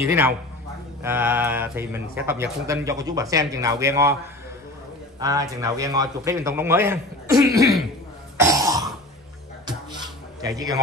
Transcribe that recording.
Như thế nào thì mình sẽ cập nhật thông tin cho cô chú bà xem chừng nào ghe ngo, chừng nào ghe ngo chuột thấy bên tông đóng mới ha. Chạy chiếc ghe.